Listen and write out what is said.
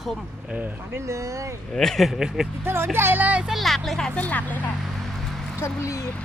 คม เออ มาได้เลย เออ ติดถนนใหญ่เลยเส้นหลักเลยค่ะ เส้นหลักเลยค่ะชลบุรี